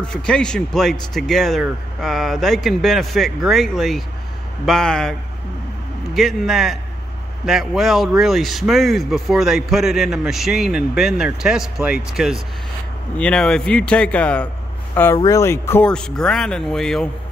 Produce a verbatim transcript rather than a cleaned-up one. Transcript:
Certification plates together, uh, they can benefit greatly by getting that that weld really smooth before they put it in the machine and bend their test plates. Because, you know, if you take a, a really coarse grinding wheel.